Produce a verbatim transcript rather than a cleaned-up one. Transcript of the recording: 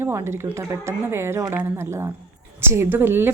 പോകാണ്ടിരിക്കും കേട്ടോ. പെട്ടെന്ന് വേരോടാനും നല്ലതാണ്. ചെയ്ത് വലിയ.